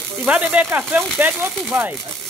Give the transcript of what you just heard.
Se vai beber café, um pega e o outro vai.